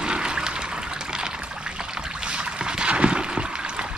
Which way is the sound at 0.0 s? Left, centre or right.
Right.